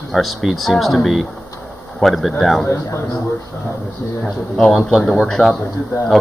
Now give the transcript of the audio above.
Our speed seems to be quite a bit down. Oh, unplug the workshop?